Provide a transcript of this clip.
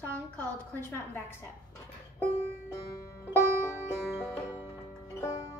Song called Clinch Mountain Backstep.